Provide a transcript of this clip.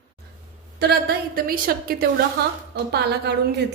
तर आता इथं मी शक्य तेवढा हा पाला काढून घेतला.